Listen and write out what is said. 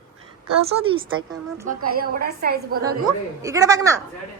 कसं दिसतंय कानात? बघा, एवढा साईज बरोबर. इकडे बघ ना.